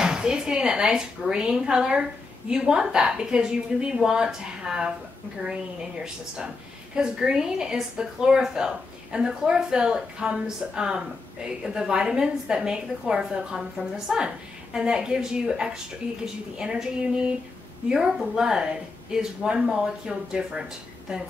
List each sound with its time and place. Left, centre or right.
0.0 s speech: centre
7.0 s speech: centre